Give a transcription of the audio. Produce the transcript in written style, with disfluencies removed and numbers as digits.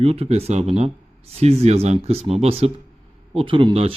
YouTube hesabına siz yazan kısma basıp oturumda.